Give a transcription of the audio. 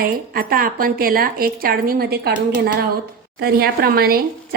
आता आपण त्याला एक चाळणीमध्ये काढून घेणार आहोत. तर ह्याप्रमाणे.